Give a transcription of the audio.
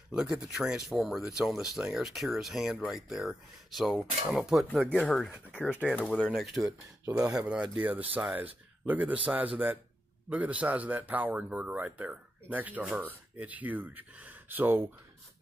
Look at the transformer that's on this thing. There's Kira's hand right there. So I'm gonna get her, Kira, stand over there next to it so they'll have an idea of the size. Look at the size of that. Look at the size of that power inverter right there next to her. It's huge. So.